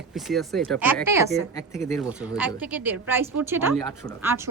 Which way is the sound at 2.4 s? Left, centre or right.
Centre.